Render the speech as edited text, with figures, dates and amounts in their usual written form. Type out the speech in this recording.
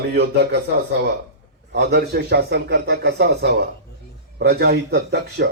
योद्धा कसा असावा, आदर्श शासनकर्ता कसा असावा, प्रजाहित दक्ष.